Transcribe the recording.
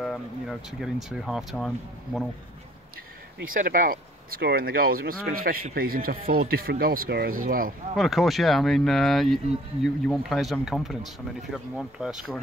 you know, to get into half time 1-1. You said about scoring the goals. It must have been especially pleasing to have four different goal scorers as well. Well, of course, yeah. I mean, you want players having confidence. I mean, if you're having one player scoring